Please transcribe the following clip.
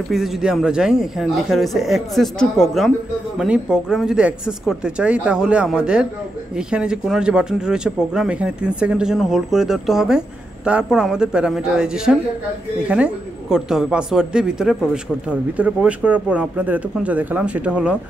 পেজে যদি আমরা যাই, এখানে লেখা রয়েছে access to programme, মানে প্রোগ্রামে যদি অ্যাক্সেস করতে চাই তাহলে আমাদের এখানে যে কোনার যে বাটনটি রয়েছে প্রোগ্রাম, এখানে 3 সেকেন্ডের জন্য হোল্ড করে ধরতে হবে। তারপর আমাদের প্যারামিটারাইজেশন এখানে করতে হবে, পাসওয়ার্ড দিয়ে ভিতরে প্রবেশ করতে হবে। ভিতরে প্রবেশ করার পর আপনাদের এতক্ষণ যা দেখালাম সেটা হলো